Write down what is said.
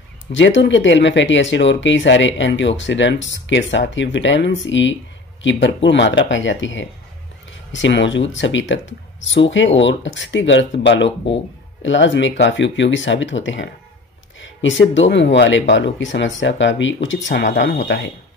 जैतून के तेल में फैटी एसिड और कई सारे एंटीऑक्सीडेंट्स के साथ ही विटामिन ई की भरपूर मात्रा पाई जाती है। इसे मौजूद सभी तत्व सूखे और क्षतिग्रस्त बालों को इलाज में काफी उपयोगी साबित होते हैं। इससे दो मुंह वाले बालों की समस्या का भी उचित समाधान होता है।